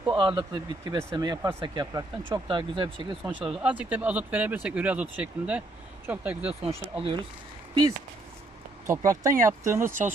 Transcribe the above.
Bu ağırlıklı bitki besleme yaparsak yapraktan çok daha güzel bir şekilde sonuç alıyoruz. Azıcık da bir azot verebilirsek üre azotu şeklinde çok daha güzel sonuçlar alıyoruz. Biz topraktan yaptığımız çalışma